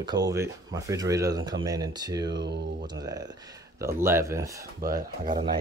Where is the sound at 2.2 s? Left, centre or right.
Right.